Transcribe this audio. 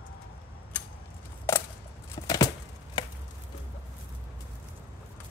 (no speech)